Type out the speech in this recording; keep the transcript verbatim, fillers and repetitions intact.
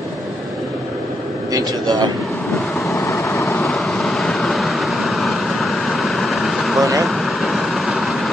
Into the burner.